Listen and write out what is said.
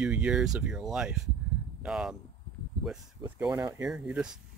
Years of your life. With going out here, you just